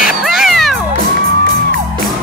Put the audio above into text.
(no speech)